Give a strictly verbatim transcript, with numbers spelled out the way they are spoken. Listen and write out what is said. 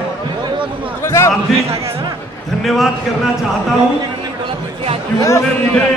हार्दिक धन्यवाद करना चाहता हूं कि उन्होंने मुझे।